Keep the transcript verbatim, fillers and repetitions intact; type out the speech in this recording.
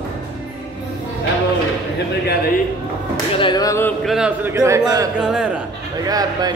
Alô, obrigado aí. Obrigado aí, alô, canal Sinuquinha Dê o like, galera. Obrigado, pai.